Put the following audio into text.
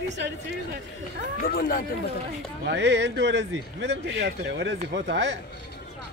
ግቡ እናንተም በተራ። አይ ኤልዱ ወደዚህ ምንም ችግር አትበይ። ወደዚህ ፎቶ አይ።